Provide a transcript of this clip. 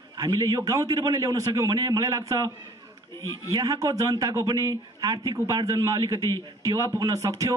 हामीले यो गाउँतिर पनि ल्याउन सक्यौँ भने मलाई लाग्छ यहाँको जनताको पनि आर्थिक उपार्जनमा अलिकति टेवा पुग्न सक्थ्यो।